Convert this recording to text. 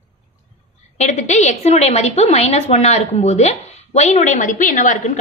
எடுத்துட்டு எக்ஸினுடைய மதிப்பு -1 இருக்கும்போது ஒயினுடைய மதிப்பு என்னவா இருக்குன்னு.